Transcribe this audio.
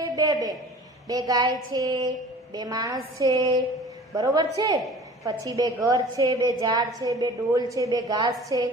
બે બે, બે ગાય છે, બે માણસ છે, બરોબર છે? પછી બે ઘર છે, બે ઝાડ છે, બે ડોલ છે, બે ઘાસ છે.